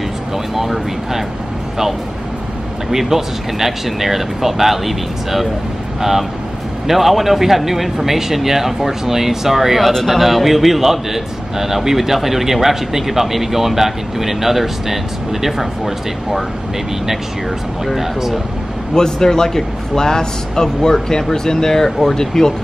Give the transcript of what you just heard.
Going longer. We kind of felt like we had built such a connection there that we felt bad leaving. So, no, I want to know if we have new information yet, unfortunately. Sorry, other than we loved it, and we would definitely do it again. We're actually thinking about maybe going back and doing another stint with a different Florida state park, maybe next year or something like that. Cool. So. Was there like a class of work campers in there, or did people